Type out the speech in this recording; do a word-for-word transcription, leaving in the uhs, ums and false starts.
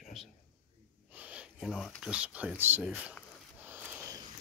You know what, just to play it safe.